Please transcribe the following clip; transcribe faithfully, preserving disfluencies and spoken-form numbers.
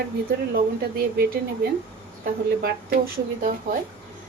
ভিতরে লবণটা দিয়ে বেটে নেবেন, তাহলে বাটতে অসুবিধা হয়।